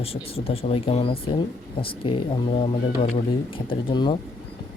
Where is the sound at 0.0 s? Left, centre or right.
Left.